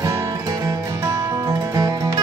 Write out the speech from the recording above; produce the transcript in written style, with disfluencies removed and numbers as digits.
(no speech)